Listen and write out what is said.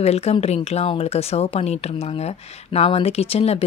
Welcome ட்ரிங்க்லாம் அவங்களுக்கு serve பண்ணிகிட்டு இருந்தாங்க. நான் வந்து கிச்சனில்.